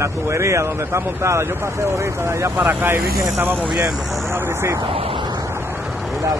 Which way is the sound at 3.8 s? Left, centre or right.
Right.